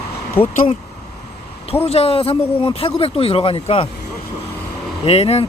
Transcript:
보통 포르자 350은 8, 900돈이 들어가니까 얘는.